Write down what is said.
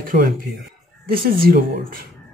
Microampere. This is 0 volt.